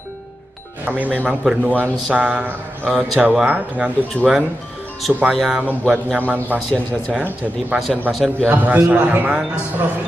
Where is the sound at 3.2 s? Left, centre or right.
Centre.